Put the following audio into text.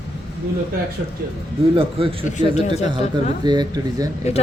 2,61,000। 2,61,000 টাকা। হালকার ভিতরে একটা ডিজাইন। এটা।